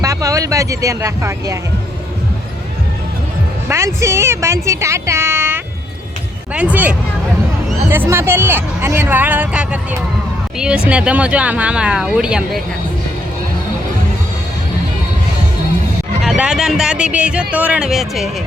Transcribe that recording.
બાપા ઓલ બાજુ ધ્યાન રાખવા ગયા હે. બંસી, બંસી, ટાટા. બંસી, ચશ્મા પહેર લે અને એને વાળ હરખા કરી દો. પિયુષ ને ધમો જો આમ આમાં ઉડિયામાં બેઠા. આ દાદા ને દાદી બે જો તોરણ વેચે છે.